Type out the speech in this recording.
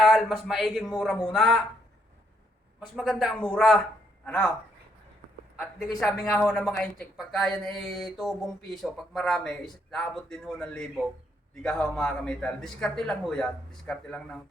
Mas maiging mura muna. Mas maganda ang mura. Ano? At di kayo sabi nga ho ng mga incheck, pagka yan ay tubong piso, pag marami, naabot din ho ng libo. Di ka ho mga kamital. Diskarte lang ho yan. Diskarte lang ng